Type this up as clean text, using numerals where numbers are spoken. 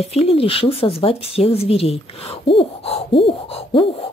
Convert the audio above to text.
Филин решил созвать всех зверей. Ух, ух, ух!